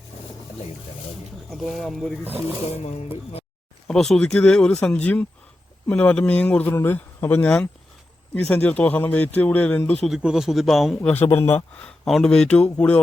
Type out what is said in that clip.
അപ്പോൾ 50 രൂപയ്ക്ക് കിലോ വാങ്ങുന്നുണ്ട്. അപ്പോൾ സുതിക്ക് ഇത് ഒരു സഞ്ചിയും പിന്നെ മറ്റേ മീൻ കൊടുത്തിട്ടുണ്ട്. അപ്പോൾ ഞാൻ ഈ സഞ്ചി എടുത്തോളാം. കാരണം വെയിറ്റ് കൂടിയ രണ്ട് സുതി കൊടുത്ത സുതി പാവം കഷ്ടപ്പെടണ്ട. അതുകൊണ്ട് വെയിറ്റ് കൂടിയ.